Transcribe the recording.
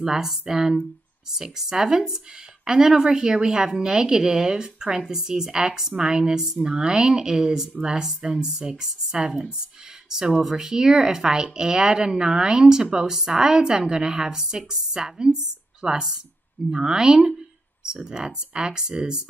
less than 6/7. And then over here we have negative parentheses x minus 9 is less than 6/7. So over here, if I add a 9 to both sides, I'm going to have 6/7 plus 9. So that's x is